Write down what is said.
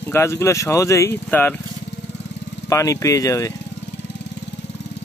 গাছগুলো সহজেই তার পানি পেয়ে যাবে।